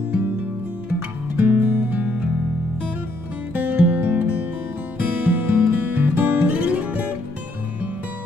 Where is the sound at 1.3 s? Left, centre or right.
Right.